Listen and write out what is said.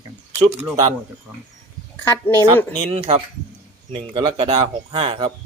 ชุดตัด โลโก้เจ้าของ คัดเน้น คัดเน้นครับ 1 กรกฎาคม65ครับ